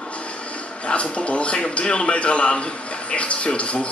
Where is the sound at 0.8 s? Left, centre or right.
Left.